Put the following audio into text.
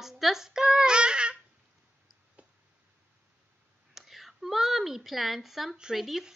The sky. Mommy plants some pretty